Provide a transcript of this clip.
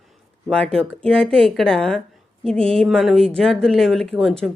వాటి యొక్క ఇదైతే ఇక్కడ ఇది మన విద్యార్థుల లెవెల్కి కొంచెం.